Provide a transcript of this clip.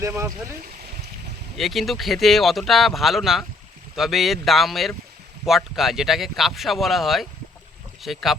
এ কিন্তু খেতে অতটা ভালো না, তবে এর দাম, এর পটকা যেটাকে কাপসা বলা হয়, সেই।